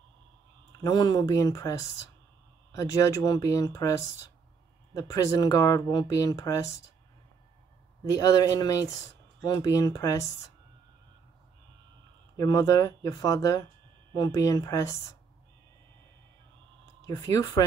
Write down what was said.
No one will be impressed. A judge won't be impressed. The prison guard won't be impressed. The other inmates won't be impressed. Your mother, your father won't be impressed. Your few friends.